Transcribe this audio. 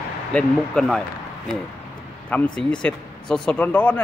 เล่นมุกกันหน่อย นี่ทำสีเสร็จสดๆร้อนๆ